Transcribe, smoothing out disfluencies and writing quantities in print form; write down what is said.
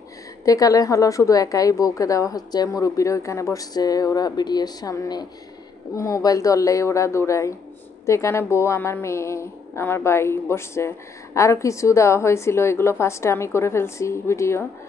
তো এখানে হলো শুধু একাই বউকে দেওয়া হচ্ছে, মুরব্বীরা ওইখানে বসছে, ওরা ভিডিওর সামনে মোবাইল ধরলেই ওরা দৌড়ায়। তো এখানে বউ, আমার মেয়ে, আমার ভাই বসছে। আরও কিছু দেওয়া হয়েছিল, এগুলো ফার্স্টে আমি করে ফেলছি ভিডিও।